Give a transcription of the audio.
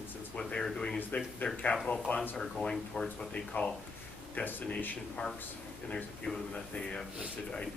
Instance, what they are doing is their capital funds are going towards what they call destination parks, and there's a few of them that they have listed. I